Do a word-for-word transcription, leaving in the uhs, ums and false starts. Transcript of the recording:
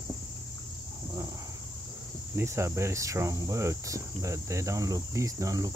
Wow. These are very strong birds, but they don't look, these don't look.